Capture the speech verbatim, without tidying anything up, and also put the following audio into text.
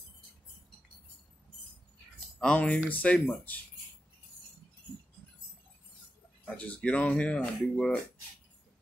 I don't even say much. I just get on here, I do what